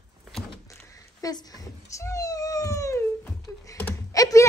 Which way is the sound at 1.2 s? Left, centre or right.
Centre.